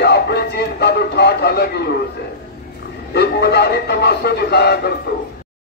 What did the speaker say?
अपनी चीज का तो ठाठ अलग ही हो सै। एक मदारी तमाशो दिखाया करतो।